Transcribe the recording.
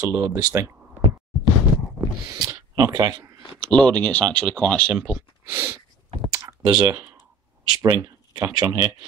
To load this thing. Okay, loading it's actually quite simple. There's a spring catch on here.